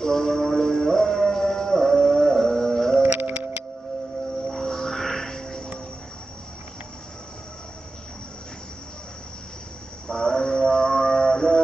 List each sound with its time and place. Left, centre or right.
0.0 s music: centre
3.1 s music: right
4.5 s music: centre
10.0 s music: left